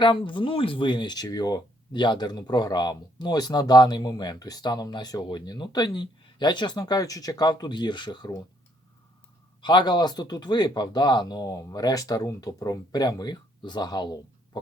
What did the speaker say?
Прям в нуль винищив його ядерну програму. Ну, ось на даний момент, ось станом на сьогодні. Ну то ні. Я, чесно кажучи, чекав тут гірших рун. Хагалас то тут випав, да, но решта рун то прямих загалом.